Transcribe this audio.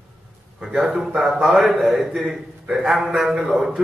Phật giáo chúng ta tới để chi? Để ăn năn cái lỗi.